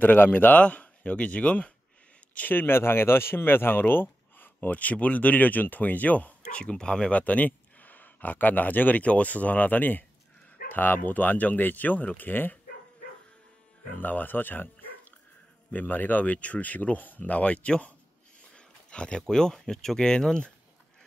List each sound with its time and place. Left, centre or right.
0.0 s speech: left
2.3 s speech: left
14.0 s speech: left; by 20.5 s centre